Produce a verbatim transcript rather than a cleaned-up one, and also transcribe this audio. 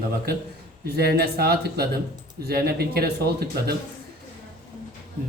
Bakın. Üzerine sağa tıkladım. Üzerine bir kere sol tıkladım.